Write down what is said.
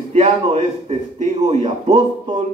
Cristiano es testigo y apóstol.